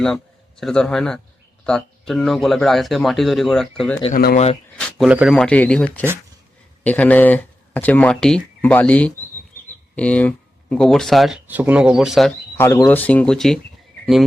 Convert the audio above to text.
দিলাম, সেটা তো আর হয় না। তার জন্য গোলাপের আগে থেকে মাটি তৈরি করে রাখতে হবে। এখানে আমার গোলাপের মাটি রেডি হচ্ছে। এখানে আছে মাটি, বালি, গোবর সার, শুকনো গোবর সার, হাড় গুঁড়ো, শিংকুচি, নিম।